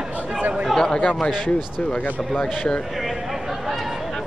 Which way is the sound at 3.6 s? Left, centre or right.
Centre.